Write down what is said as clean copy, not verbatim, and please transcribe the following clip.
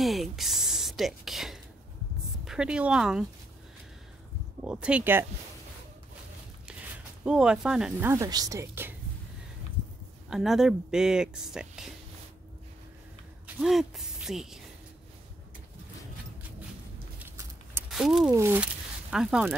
Big stick. It's pretty long. We'll take it. Oh, I found another stick. Another big stick. Let's see. Ooh, I found